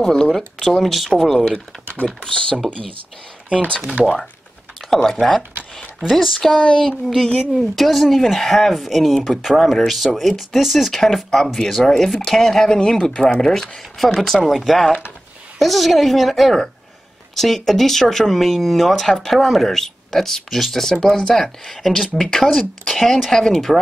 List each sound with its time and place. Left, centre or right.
0.0 s speech: centre
2.0 s speech: centre
4.8 s speech: centre
6.5 s speech: centre
7.5 s speech: centre